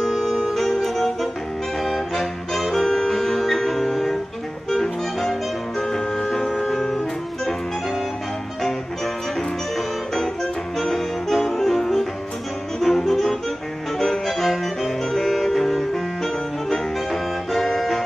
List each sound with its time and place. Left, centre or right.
0.0 s music: centre
0.5 s saxophone: centre
1.8 s music: centre
9.8 s music: centre